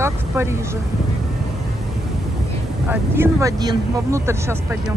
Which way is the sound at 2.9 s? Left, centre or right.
Centre.